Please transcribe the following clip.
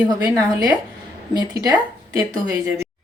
হবে, না হলে মেথিটা তেতো হয়ে যাবে।